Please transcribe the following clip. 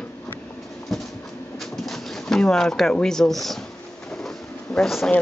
Meanwhile, I've got weasels wrestling.